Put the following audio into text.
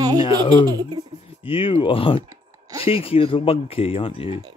No. You are a cheeky little monkey, aren't you?